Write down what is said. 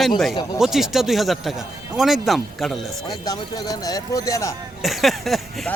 ভাই 25টা 2000 টাকা, অনেক দাম কাঁঠাল আজকে। অনেক দামে তো এরপরও দেয় না।